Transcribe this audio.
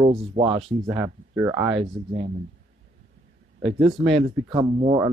Rolls' wash needs to have their eyes examined. Like, this man has become more.